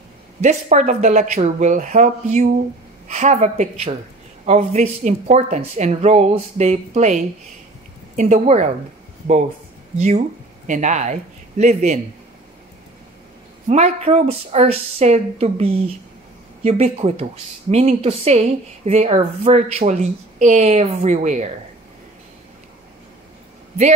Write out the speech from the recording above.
This part of the lecture will help you have a picture of this importance and roles they play in the world both you and I live in. Microbes are said to be ubiquitous, meaning to say they are virtually everywhere. They